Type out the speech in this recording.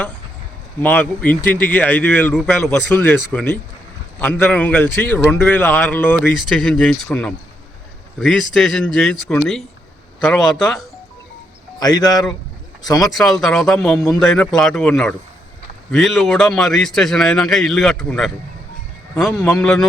మాకు ఇంటింటికి 5,000 రూపాయలు వసూలు చేసుకొని అందరం కలిసి 2006లో రిజిస్ట్రేషన్ చేయించుకున్నాం. రిజిస్ట్రేషన్ చేయించుకుని తర్వాత 5-6 సంవత్సరాల తర్వాత మా ముందైన ప్లాట్ కొన్నాడు. వీళ్ళు కూడా మా రిజిస్ట్రేషన్ అయినాక ఇల్లు కట్టుకున్నారు. మమ్మలను.